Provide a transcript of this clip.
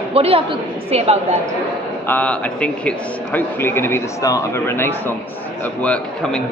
What do you have to say about that? I think it's hopefully going to be the start of a renaissance of work coming.